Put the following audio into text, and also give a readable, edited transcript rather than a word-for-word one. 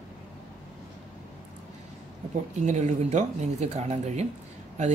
അപ്പോൾ ഇങ്ങനെയുള്ളൊരു വിൻഡോ നിങ്ങൾക്ക് കാണാൻ കഴിയും. അത്.